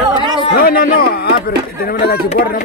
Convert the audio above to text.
No, no, no. Ah, pero tenemos la cachiporra, ¿no?